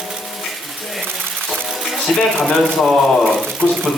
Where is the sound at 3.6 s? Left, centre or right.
Centre.